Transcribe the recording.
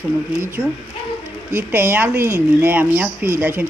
No vídeo. E tem a Aline, né, a minha filha. A gente